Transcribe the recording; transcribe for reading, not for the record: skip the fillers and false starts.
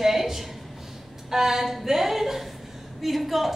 Change. And then we have got